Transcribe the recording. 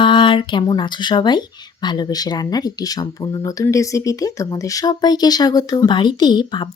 আর কেমন আছো সবাই? ভালোবেসে রান্নার একটি সম্পূর্ণ নতুন রেসিপিতে তোমাদের সবাইকে স্বাগত। বাড়িতে পাপ।